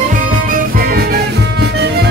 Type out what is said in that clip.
(no speech)